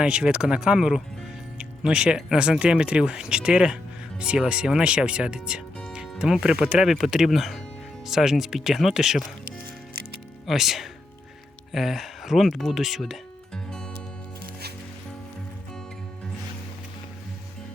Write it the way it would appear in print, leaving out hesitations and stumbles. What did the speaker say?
Чи видко на камеру, ну ще на сантиметрів 4 всілася, і вона ще всядеться. Тому при потребі потрібно саджанець підтягнути, щоб ось ґрунт був досюди.